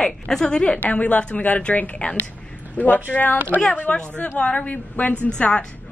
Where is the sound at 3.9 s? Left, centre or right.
Left.